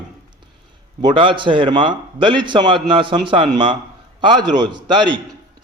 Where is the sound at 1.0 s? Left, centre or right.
Centre.